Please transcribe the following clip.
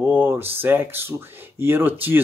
Amor, sexo e erotismo.